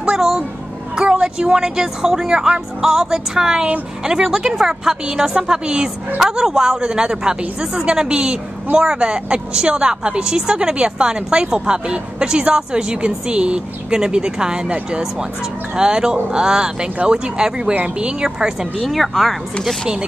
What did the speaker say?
Little girl that you want to just hold in your arms all the time. And if you're looking for a puppy, you know, some puppies are a little wilder than other puppies. This is going to be more of a chilled out puppy. She's still going to be a fun and playful puppy, but she's also, as you can see, going to be the kind that just wants to cuddle up and go with you everywhere and being your person, being your arms, and just being the